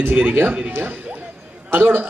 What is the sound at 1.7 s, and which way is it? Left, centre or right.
Speech, right.